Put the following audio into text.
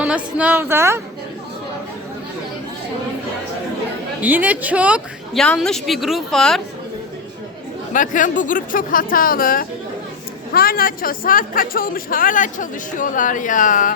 Sonra sınavda yine çok yanlış bir grup var. Bakın, bu grup çok hatalı. Hala saat kaç olmuş, hala çalışıyorlar ya.